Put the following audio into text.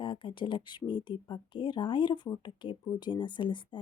ಗಜಲಕ್ಷ್ಮಿ ದೀಪಕ್ಕೆ ರಾಯರ ಫೋಟೋಕ್ಕೆ ಪೂಜೆನ ಸಲ್ಲಿಸ್ತಾ.